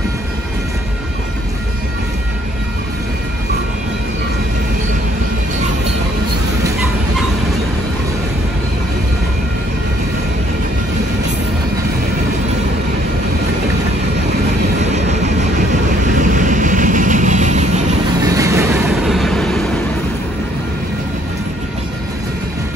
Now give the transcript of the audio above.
(no speech)